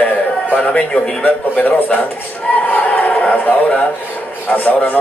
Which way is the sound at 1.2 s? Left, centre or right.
Left.